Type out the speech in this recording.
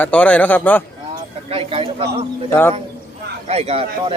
ต่อได้เนาะครับเนาะ ครับใกล้ไกลนะครับ ครับ ใกล้กับต่อได้